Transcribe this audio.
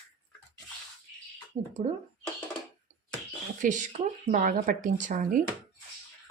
ఇప్పుడు ఫిష్కు బాగా పట్టించాలి.